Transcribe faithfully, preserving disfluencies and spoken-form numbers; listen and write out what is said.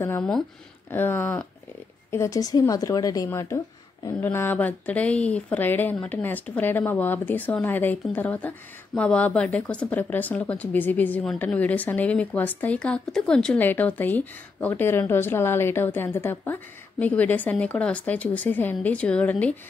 ఇది వచ్చేసి మధురవాడ డీమార్ట్. అండ్ నా బర్త్డే ఈ ఫ్రైడే అనమాట. నెక్స్ట్ ఫ్రైడే మా బాబుది. సో నాది అయిపోయిన తర్వాత మా బాబు బర్త్డే కోసం ప్రిపరేషన్లో కొంచెం బిజీ బిజీగా ఉంటాను. వీడియోస్ అనేవి మీకు వస్తాయి, కాకపోతే కొంచెం లేట్ అవుతాయి, ఒకటి రెండు రోజులు అలా లేట్ అవుతాయి అంతే తప్ప మీకు వీడియోస్ అన్నీ కూడా వస్తాయి. చూసేసేయండి, చూడండి.